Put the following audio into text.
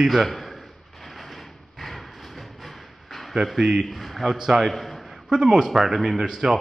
That the outside, for the most part, I mean, there's still